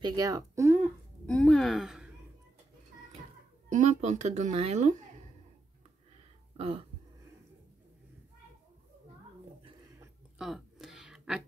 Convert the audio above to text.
Pegar uma ponta do nylon, ó. Ó,